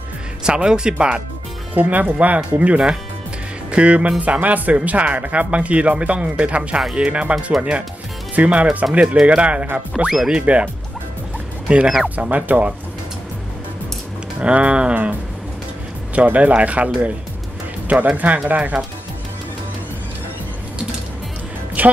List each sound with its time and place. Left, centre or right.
0.4 s speech: centre
1.7 s speech: right
8.4 s speech: right
10.0 s speech: centre
10.3 s speech: right
11.7 s speech: right
14.4 s speech: right
16.2 s speech: right
21.8 s music: right